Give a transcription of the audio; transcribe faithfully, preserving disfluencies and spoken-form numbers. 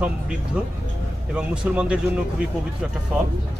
সমৃদ্ধ এবং মুসলমানদের জন্য খুবই পবিত্র একটা ফল।